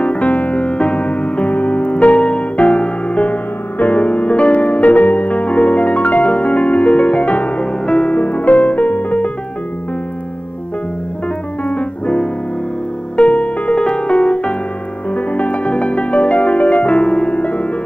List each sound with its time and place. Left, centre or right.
0.0 s music: left
8.2 s music: left
11.6 s music: left